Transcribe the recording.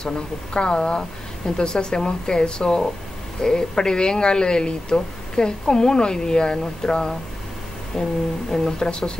Personas buscadas, entonces hacemos que eso prevenga el delito, que es común hoy día en nuestra sociedad.